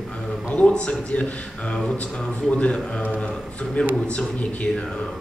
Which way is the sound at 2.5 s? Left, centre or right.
Left.